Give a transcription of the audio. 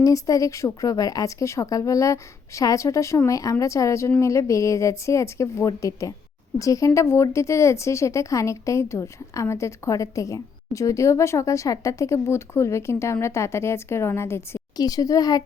19 তারিখ শুক্রবার, আজকে সকালবেলা 6:30টার সময় আমরা চারজন মিলে বেরিয়ে যাচ্ছি আজকে ভোট দিতে। যেখানটা ভোট দিতে যাচ্ছি সেটা খানিকটাই দূর আমাদের ঘরের থেকে। যদিও বা সকাল 7টা থেকে বুথ খুলবে, কিন্তু আমরা তাড়াতাড়ি আজকে রওনা দিচ্ছি। কিছু দূর।